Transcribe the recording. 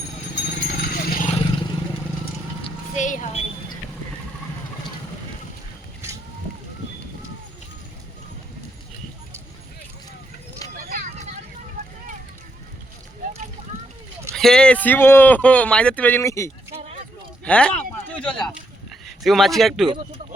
সেই হাওয়া। হে শিব, মাছ ধরতে পেরেছি নাকি? হ্যাঁ শিব, মাছি একটু।